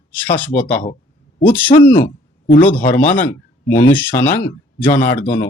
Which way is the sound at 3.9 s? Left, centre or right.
Centre.